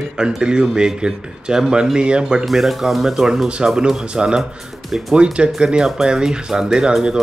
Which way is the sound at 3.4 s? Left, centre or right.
Right.